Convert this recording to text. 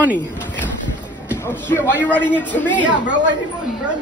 Money. Oh shit, why are you running into me? Yeah, bro, why you running?